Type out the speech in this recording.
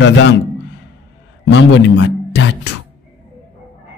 Zangu, mambo ni matatu.